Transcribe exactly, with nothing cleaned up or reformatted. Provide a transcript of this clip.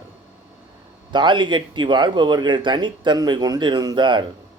தாலி கட்டி வாழ்பவர்கள் தனித்தன்மை கொண்டிருந்தார்.